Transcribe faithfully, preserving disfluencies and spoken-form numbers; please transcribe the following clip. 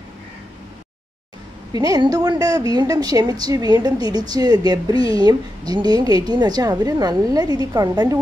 പിന്നെ എന്തുകൊണ്ട് വീണ്ടും ക്ഷമിച്ച് വീണ്ടും തിരിച്ച് ഗബ്രിയെയും ജിന്റോയും കയറ്റിയെന്ന് വെച്ചാൽ അവർ നല്ല രീതിയിൽ കണ്ടന്റ്.